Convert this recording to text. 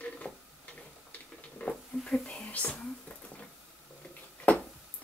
And prepare some.